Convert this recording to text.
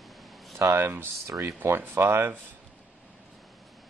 times 3.5.